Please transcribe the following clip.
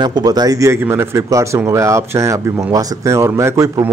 आपको बता ही दिया कि मैंने फ्लिपकार्ट से मंगवाया, आप चाहें आप भी मंगवा सकते हैं। और मैं कोई